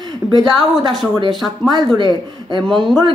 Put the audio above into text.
বেজাওয়াদা শহরে 7 মাইল দূরে মঙ্গল।